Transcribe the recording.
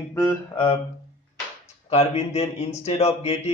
Carbene, then instead of getting